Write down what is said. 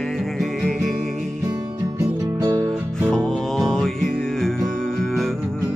For you.